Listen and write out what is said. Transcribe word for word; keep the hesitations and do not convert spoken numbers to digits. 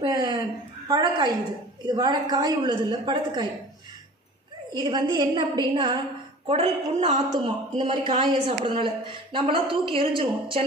பழக்காய் இது. இது வாழைக்காய் உள்ளது இல்லை, பழத்துக்காய். இது வந்து என்ன அப்படின்னா குடல் புண்ணு ஆற்றுமா இந்த மாதிரி காயை சாப்பிட்றதுனால. நம்மளாம் தூக்கி எரிஞ்சிருவோம்.